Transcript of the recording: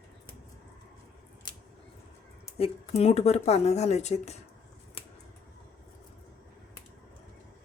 एक मूठभर पानं घालायचेत.